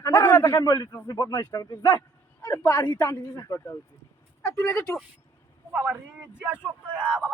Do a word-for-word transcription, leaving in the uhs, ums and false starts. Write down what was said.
আরে দেখ আমি বলি তুই বদমাইশটা করছিস যা। আরে বাড়ি টান দিছিস। তুই লেগে। ও বাবা রে, জিয়া শক্ত বাবা।